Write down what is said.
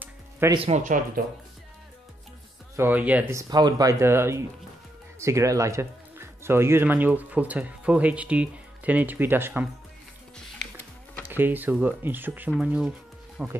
Very small charger though. So yeah, this is powered by the cigarette lighter. So user manual, full HD 1080p dashcam. Okay, so we've got instruction manual. Okay.